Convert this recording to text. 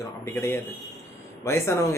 அப்படி கிடையாது. வயசானவங்க.